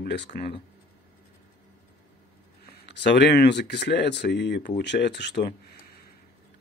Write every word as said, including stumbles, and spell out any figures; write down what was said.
Блеска надо. Со временем закисляется, и получается, что